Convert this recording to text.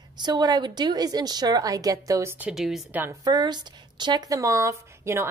So what I would do is ensure I get those to-dos done first, check them off.